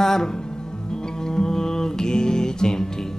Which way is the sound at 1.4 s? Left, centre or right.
Centre.